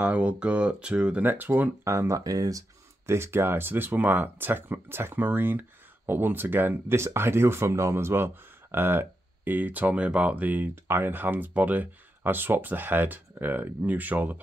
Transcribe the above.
I will go to the next one, and that is this guy. So this one, my Techmarine. But once again, this idea from Norm as well. He told me about the Iron Hands body. I swapped the head, new shoulder